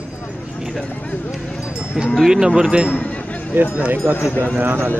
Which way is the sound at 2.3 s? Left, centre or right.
Centre.